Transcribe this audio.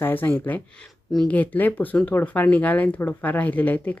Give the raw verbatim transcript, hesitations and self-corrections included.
सांगितलं आहे. मी घेतलं आहे पुसून, थोडंफार निघालं आहे आणि थोडंफार राहिलेलं आहे ते.